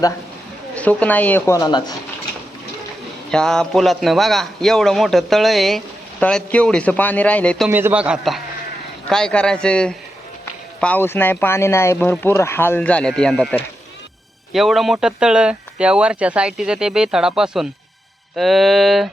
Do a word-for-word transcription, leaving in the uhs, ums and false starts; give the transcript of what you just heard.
सुख नाही आहे कोणालाच. ह्या पुलातनं बघा, एवढं मोठं तळं आहे, तळ्यात केवढीसं पाणी राहिलंय तुम्हीच बघा. आता काय करायचं, पाऊस नाही, पाणी नाही, भरपूर हाल झाल्यात यंदा तर. एवढं मोठं तळं त्या वरच्या साईटीचं ते बेथडापासून तर.